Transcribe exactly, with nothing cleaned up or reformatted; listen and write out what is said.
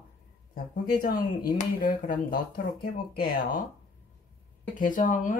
자, 부계정 이메일을 그럼 넣도록 해볼게요. 계정을.